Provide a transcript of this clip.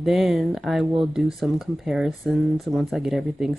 Then I will do some comparisons once I get everything